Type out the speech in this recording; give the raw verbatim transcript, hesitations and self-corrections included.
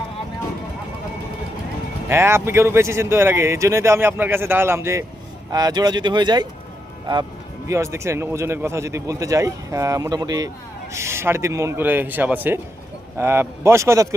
হ্যাঁ, আপনি গরু বেচেছেন তো এর আগে, এই জন্যই তো আমি আপনার কাছে দাঁড়ালাম যে আহ, জোড়া যদি হয়ে যায়। ভিউয়ার্স দেখছেন, ওজনের কথা যদি বলতে যাই, আহ, মোটামুটি সাড়ে তিন মন করে হিসাব আছে। আহ, বয়স কয় দাঁত?